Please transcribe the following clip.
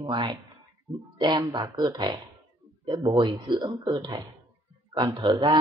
Ngoài đem vào cơ thể để bồi dưỡng cơ thể, còn thở ra.